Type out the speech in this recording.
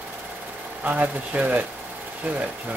I'll have to show that to